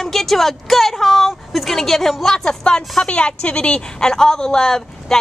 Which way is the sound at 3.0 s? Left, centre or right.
Left.